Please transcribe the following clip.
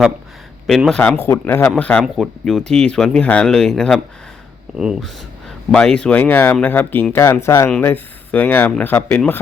ครับเป็นมะขามขุดนะครับมะขามขุดอยู่ที่สวนพิหารเลยนะครับ ใบสวยงามนะครับ กิ่งก้านสร้างได้สวยงามนะครับ เป็นมะ